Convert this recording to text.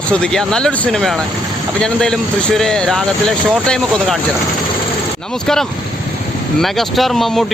ആസ്വദിക്കുക. നല്ലൊരു സിനിമയാണ്. അപ്പോൾ ഞാൻ എന്തായാലും തൃശ്ശൂർ രാഗത്തിലെ ഷോർട്ട് ടൈമൊക്കെ ഒന്ന് കാണിച്ചു തരാം. നമസ്കാരം. മെഗാസ്റ്റാർ മമ്മൂട്ടി.